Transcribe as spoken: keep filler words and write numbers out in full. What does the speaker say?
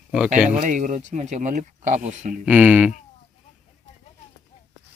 Okay. పైన కూడా ఇగురు వచ్చి మంచిగా మళ్ళీ కాపు వస్తుంది. ఉమ్.